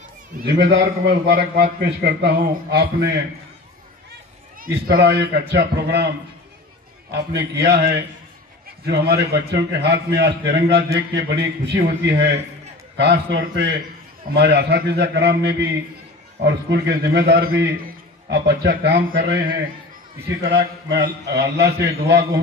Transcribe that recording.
जिम्मेदार को मैं मुबारकबाद पेश करता हूँ। आपने इस तरह एक अच्छा प्रोग्राम आपने किया है, जो हमारे बच्चों के हाथ में आज तिरंगा देख के बड़ी खुशी होती है। ख़ास तौर पे हमारे असातिज़ा कराम ने भी और स्कूल के ज़िम्मेदार भी आप अच्छा काम कर रहे हैं। इसी तरह मैं अल्लाह से दुआ।